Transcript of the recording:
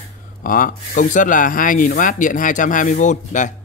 Đó, công suất là 2000W, điện 220V. Đây.